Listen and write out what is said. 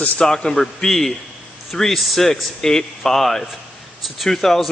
This is stock number B3685. It's a